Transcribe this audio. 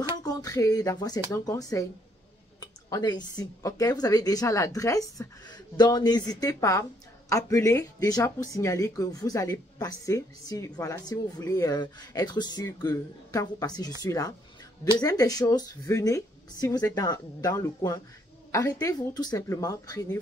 Rencontrer, d'avoir certains conseils. On est ici, ok? Vous avez déjà l'adresse, donc n'hésitez pas. Appelez déjà pour signaler que vous allez passer. Si, voilà, si vous voulez être sûr que quand vous passez, je suis là. Deuxième des choses, venez si vous êtes dans le coin. Arrêtez-vous tout simplement, prenez.